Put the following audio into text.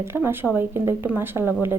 দেখলাম, আর সবাই কিন্তু একটু মাশাআল্লাহ বলে।